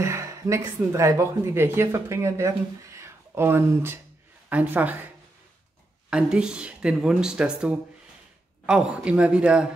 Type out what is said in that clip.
Nächsten 3 Wochen, die wir hier verbringen werden. Und einfach an dich den Wunsch, dass du auch immer wieder